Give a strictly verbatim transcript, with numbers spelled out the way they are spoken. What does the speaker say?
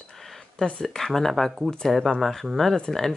Das kann man aber gut selber machen, ne? Das sind einfach